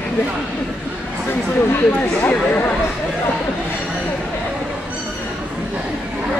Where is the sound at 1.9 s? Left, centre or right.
Left.